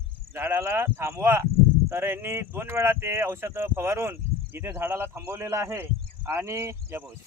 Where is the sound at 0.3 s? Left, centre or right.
Right.